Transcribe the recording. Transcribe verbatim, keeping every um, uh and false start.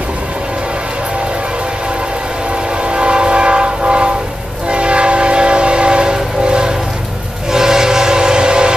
(no speech)